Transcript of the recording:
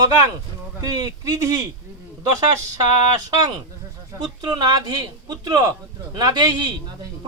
ভগাং কৃধি দশাশাসং পুত্র নাদেহি।